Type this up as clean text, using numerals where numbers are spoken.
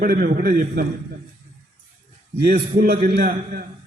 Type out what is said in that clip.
మేము ఒకటే చెప్పినాం, ఏ స్కూల్లోకి వెళ్ళినా.